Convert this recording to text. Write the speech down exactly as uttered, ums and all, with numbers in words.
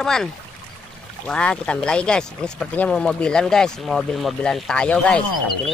Teman. Wah, kita ambil lagi guys. Ini sepertinya mau mobilan guys, mobil-mobilan Tayo guys. Tapi ini